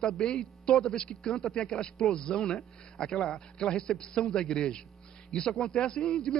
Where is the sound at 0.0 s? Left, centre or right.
Centre.